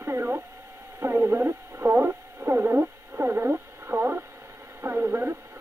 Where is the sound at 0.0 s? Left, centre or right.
Right.